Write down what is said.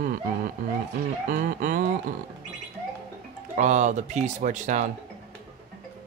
Oh, the P-switch sound.